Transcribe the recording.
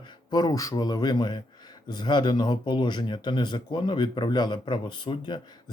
Порушувала вимоги згаданого положення та незаконно відправляла правосуддя.